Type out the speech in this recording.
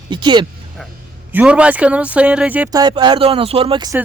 2. Cumhurbaşkanımız Sayın Recep Tayyip Erdoğan'a sormak istediğiniz